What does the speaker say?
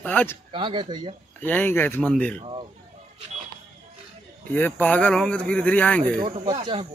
आज कहाँ गए थे भैया? यहीं गए थे मंदिर। ये पागल होंगे तो फिर इधर ही आएंगे। दो तो बच्चा है।